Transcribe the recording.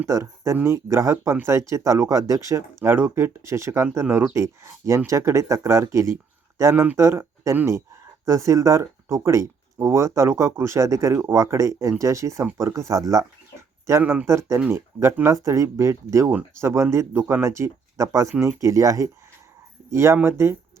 नंतर त्यांनी ग्राहक पंचायतचे तालुका अध्यक्ष ॲडव्होकेट शशिकांत नरोटे यांच्याकडे तक्रार केली. त्यानंतर त्यांनी तहसीलदार ठोकळे व तालुका कृषी अधिकारी वाकडे यांच्याशी संपर्क साधला. त्यानंतर त्यांनी घटनास्थळी भेट देऊन संबंधित दुकानाची तपासणी केली आहे. यामध्ये.